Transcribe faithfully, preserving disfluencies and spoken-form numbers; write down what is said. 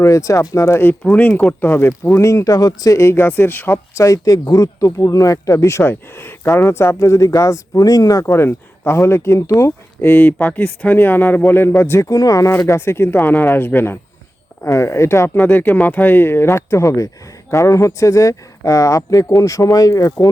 রয়েছে, আপনারা এই প্রুনিং করতে হবে। প্রুনিংটা হচ্ছে এই গাছের সবচাইতে গুরুত্বপূর্ণ একটা বিষয়। কারণ হচ্ছে আপনি যদি গাছ প্রুনিং না করেন তাহলে কিন্তু এই পাকিস্তানি আনার বলেন বা যে কোনো আনার গাছে কিন্তু আনার আসবে না। এটা আপনাদেরকে মাথায় রাখতে হবে। কারণ হচ্ছে যে আপনি কোন সময় কোন